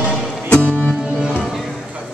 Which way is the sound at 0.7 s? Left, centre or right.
Left.